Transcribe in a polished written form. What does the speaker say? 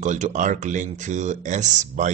Equal to arc length S by.